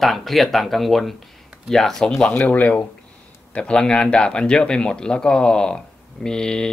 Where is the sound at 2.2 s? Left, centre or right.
Left.